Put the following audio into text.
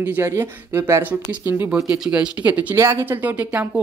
दी जा रही है। तो ये पैराशूट की स्किन भी बहुत ही अच्छी गाइस, ठीक है। तो चलिए आगे चलते और देखते हैं हमको।